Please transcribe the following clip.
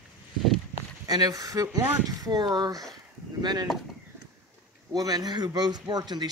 And if it weren't for the men and women who both worked in these